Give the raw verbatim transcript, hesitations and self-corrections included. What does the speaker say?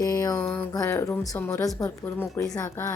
ते घर रूमसमोरच भरपूर मोकळी जागा.